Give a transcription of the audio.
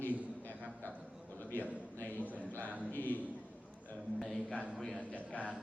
นะครับกับกฎระเบียบในส่วนกลางที่ ในการบริหารจัดการ